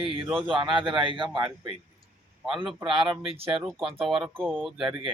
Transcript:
ఈరోజు అనాథరాయిగా మారిపోయింది. పనులు ప్రారంభించారు, కొంతవరకు జరిగాయి.